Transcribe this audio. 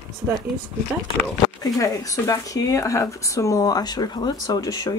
So that is that drawer. Okay, so back here I have some more eyeshadow palettes, so I'll just show